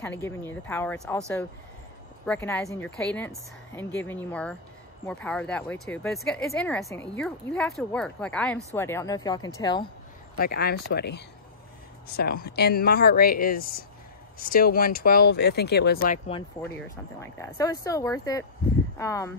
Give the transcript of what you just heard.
Kind of giving you the power. It's also recognizing your cadence and giving you more power that way too. But it's interesting. You have to work. Like, I am sweaty. I don't know if y'all can tell. Like, I'm sweaty. So, and my heart rate is still 112. I think it was like 140 or something like that. So it's still worth it.